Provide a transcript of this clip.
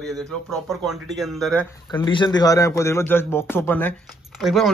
ये देख लो proper quantity के अंदर है, कंडीशन दिखा रहे हैं आपको, देख लो just box open है। एक बार।